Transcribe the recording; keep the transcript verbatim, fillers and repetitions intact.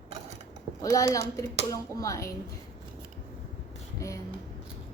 Wala lang, trip ko lang kumain. Ayan.